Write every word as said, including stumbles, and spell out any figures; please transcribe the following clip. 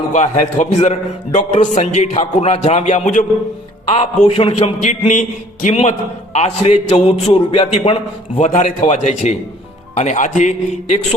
તાલુકા health officer doctor Sanjay ઠાકુરના જણાવ્યા મુજબ, આ પોષણક્ષમ કીટની કિંમત આશરે ચૌદસો રૂપિયાથી પણ વધારે થવા જાય છે અને આજે એકસો.